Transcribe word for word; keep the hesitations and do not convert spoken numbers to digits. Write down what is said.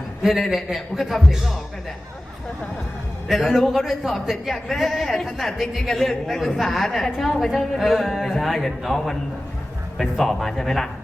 เนี่ยเนี่ยเนี่ยเนี่ยมันก็ทำเสียงหล่อเหมือนกันเนี่ย เดี๋ยวรู้เขาด้วยสอบเสร็จอยากแน่ถนัดจริงๆกับเรื่องนักศึกษาเนี่ย ก็ชอบก็ชอบ เออ ไม่ใช่เห็นน้องมัน ไปสอบมาใช่ไหมล่ะ